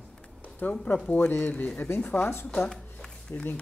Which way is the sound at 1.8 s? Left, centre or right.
Left.